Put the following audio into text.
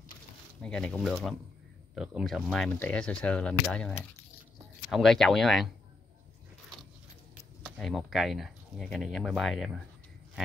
Mấy cây này cũng được lắm, được sùm, mai mình tỉa sơ sơ lên gửi cho các bạn, không gửi chậu nha các bạn. Đây một cây nè, cây này dáng bay bay đẹp nè.